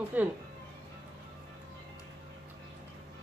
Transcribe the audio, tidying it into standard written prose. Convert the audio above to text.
ลูกชิ้น